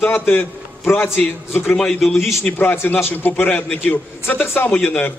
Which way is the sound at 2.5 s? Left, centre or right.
Left.